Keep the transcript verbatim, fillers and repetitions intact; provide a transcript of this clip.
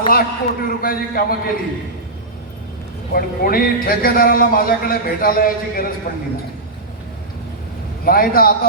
लाख कोटी रुपयाची कामं केली, पण कोणी ठेकेदाराला माझ्याकडे भेटायला यायची गरज पडली नाही. नाही तर आता.